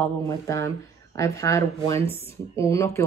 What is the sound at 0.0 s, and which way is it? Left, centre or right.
Speech, centre.